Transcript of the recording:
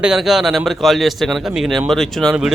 అంటే కనుక నా నెంబర్కి కాల్ చేస్తే కనుక మీకు నెంబర్ ఇచ్చున్నాను. వీడియో.